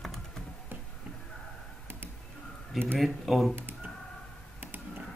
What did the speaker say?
Refresh all.